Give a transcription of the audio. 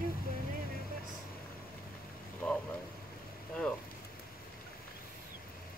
Come on, man. Hell.